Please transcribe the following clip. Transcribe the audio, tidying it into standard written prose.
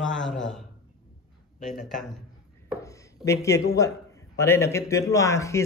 Loa AR. Đây là căng. Bên kia cũng vậy. Và đây là cái tuyến loa khi.